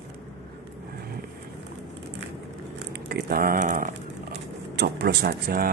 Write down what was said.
Kita coblos saja.